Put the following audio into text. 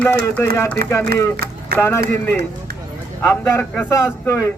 येतं या ठिकाणी तानाजींनी. आमदार कसा असतोय?